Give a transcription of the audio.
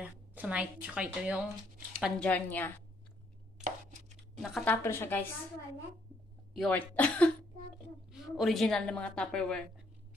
Tonight. Tsaka ito yung panjar niya. Nakatupper siya, guys. Yort. Original na mga Tupperware.